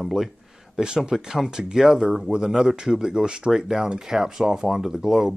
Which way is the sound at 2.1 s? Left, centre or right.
Centre.